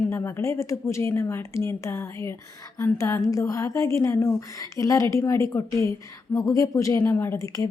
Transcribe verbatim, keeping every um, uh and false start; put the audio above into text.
ನನ್ನ ಮಗಳೇ ಇವತ್ತು ಪೂಜೆಯನ್ನು ಮಾಡ್ತೀನಿ ಅಂತ ಹೇ ಅಂತ ಅಂದಳು. ಹಾಗಾಗಿ ನಾನು ಎಲ್ಲ ರೆಡಿ ಮಾಡಿ ಕೊಟ್ಟು ಮಗುಗೆ ಪೂಜೆಯನ್ನು ಮಾಡೋದಕ್ಕೆ.